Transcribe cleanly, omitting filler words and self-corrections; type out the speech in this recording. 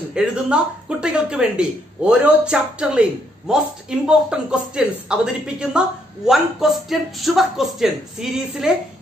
എഴുതുന്ന കുട്ടികൾക്ക് വേണ്ടി ഓരോ ചാപ്റ്ററിലെയും most important questions അവതരിപ്പിക്കുന്ന one question sure question സീരീസിലെ.